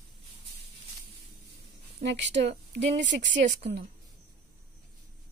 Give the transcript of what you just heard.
Next దీన్ని 6 చేసుకుందాం.